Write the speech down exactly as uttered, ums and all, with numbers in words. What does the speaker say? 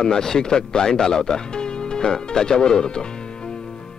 नाशिकचा क्लायंट आला होता, हां, त्याच्याबरोबर होतो.